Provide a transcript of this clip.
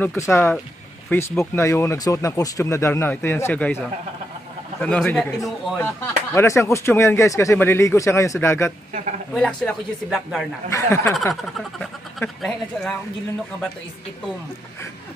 Ko sa Facebook na yung nagsuot ng costume na Darna. Ito yan siya, guys. Oh. Panoorin niyo, guys. Tinuod. Wala siyang costume ngayon, guys, kasi maliligo siya ngayon sa dagat. Well, actually ako dyan si Black Darna. Lahi na dyan, akong gilunok nga bato is itom.